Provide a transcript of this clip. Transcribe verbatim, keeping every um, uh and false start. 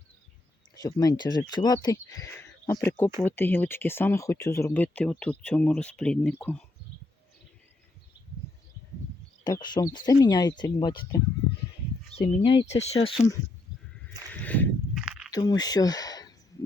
Щоб менше живцювати, а прикопувати гілочки саме хочу зробити отут, в цьому розпліднику. Так що все міняється, як бачите. Все міняється з часом, тому що.